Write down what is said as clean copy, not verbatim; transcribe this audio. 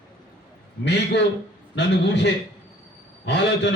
మీకు నన్ను చూసే ఆలోచన.